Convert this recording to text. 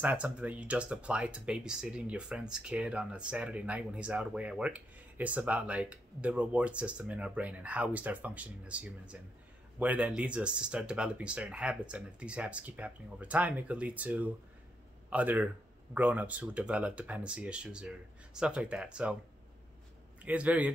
Not something that you just apply to babysitting your friend's kid on a Saturday night when he's out away at work. It's about like the reward system in our brain and how we start functioning as humans and where that leads us to start developing certain habits. And if these habits keep happening over time, it could lead to other grown-ups who develop dependency issues or stuff like that. So it's very